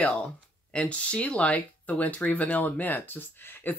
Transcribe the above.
And she liked the Wintery Vanilla Mint. Just,